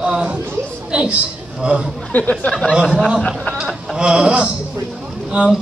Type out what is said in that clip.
Thanks. Thanks.